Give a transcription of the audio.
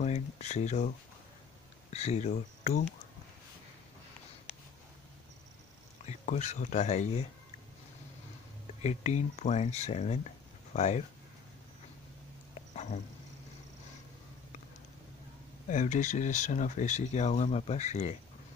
0.002 equals होता है ये 18.75 ohm। Average resistance of AC क्या होगा हमारे पास ये।